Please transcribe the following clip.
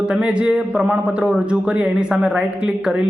તમે જે પ્રમાણપત્રો રજૂ કર્યા એની સામે રાઇટ ક્લિક કરી.